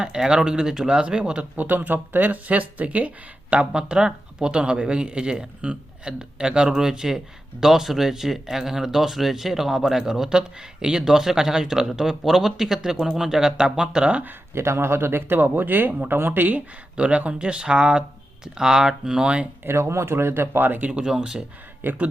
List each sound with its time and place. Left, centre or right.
0.0 s speech: centre
1.5 s speech: right
3.5 s speech: right
14.5 s speech: right
17.0 s speech: right
18.4 s speech: centre
19.6 s speech: right
21.0 s speech: right
21.8 s speech: right